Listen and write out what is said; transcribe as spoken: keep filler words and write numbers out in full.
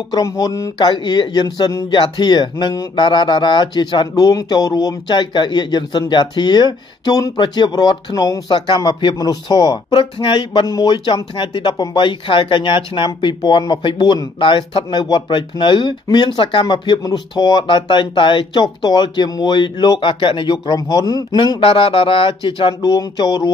ក្រុមហ៊ុនកៅអៀយិនសិនយ៉ាធានិងតារាតារាជាច្រើនដួងចូលរួមចែកកៅអៀយិនសិនយ៉ាធាជូនប្រជាពលរដ្ឋក្នុងសកម្មភាពមនុស្សធម៌។ ព្រឹកថ្ងៃបិណ្ឌមួយចំថ្ងៃទីដប់ប្រាំបីខែកញ្ញាឆ្នាំពីរពាន់ម្ភៃបួន ដែលស្ថិតនៅវត្តព្រែកព្នៅ មានសកម្មភាពមនុស្សធម៌ដែលតែងតែចុះផ្ទាល់ជាមួយលោកអគ្គនាយកក្រុមហ៊ុននិងតារាតារាជាច្រើនដួងចូលរួម។